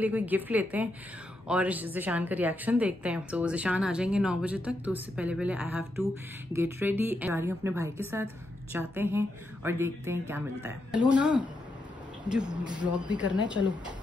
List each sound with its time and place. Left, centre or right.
0.0 s a woman's voice: centre
12.6 s speech: centre
13.6 s speech: left